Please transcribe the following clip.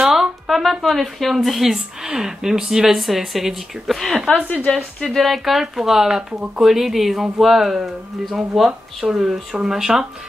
Non, pas maintenant les friandises. Mais je me suis dit vas-y, c'est ridicule. Ensuite j'ai acheté de la colle pour coller les envois sur le machin.